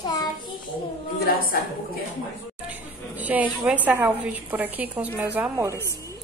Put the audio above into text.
Engraçado porque... Gente, vou encerrar o vídeo por aqui com os meus amores.